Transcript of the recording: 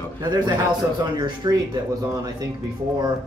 Now there's a house that's on your street that was on, I think, before.